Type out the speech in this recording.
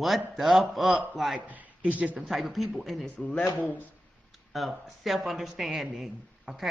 What the fuck? Like, it's just them type of people, and it's levels of self-understanding, okay?